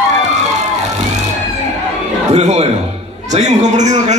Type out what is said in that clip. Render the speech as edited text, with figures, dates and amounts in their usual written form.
Pero bueno, seguimos compartiendo.